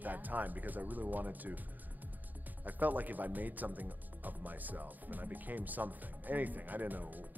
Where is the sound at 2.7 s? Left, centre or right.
Right.